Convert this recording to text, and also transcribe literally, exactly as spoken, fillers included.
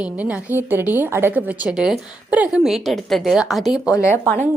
நகையை திருடி அடகு வச்சது, பிறகு மீட்டெடுத்தது, அதே போல் பணம்.